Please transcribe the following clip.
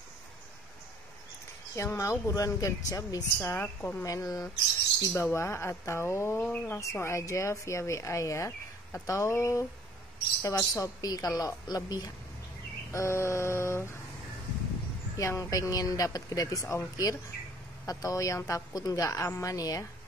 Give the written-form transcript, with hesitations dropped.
Yang mau buruan gercep bisa komen di bawah atau langsung aja via WA ya, atau lewat Shopee kalau lebih yang pengen dapat gratis ongkir atau yang takut nggak aman ya.